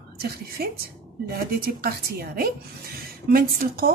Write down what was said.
تخريفيت، هذه تبقى اختياري. من تسلقوا.